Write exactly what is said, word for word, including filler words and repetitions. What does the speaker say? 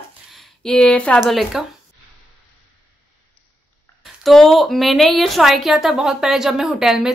ये फैबरलिक का। तो मैंने ये ट्राई किया था बहुत पहले जब मैं होटल में।